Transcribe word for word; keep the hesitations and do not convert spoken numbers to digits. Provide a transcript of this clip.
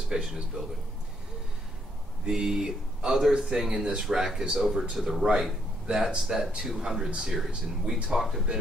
Patient is building. The other thing in this rack is over to the right. That's that two hundred series, and we talked a bit.